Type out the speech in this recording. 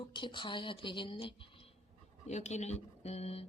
이렇게 가야 되겠네. 여기는.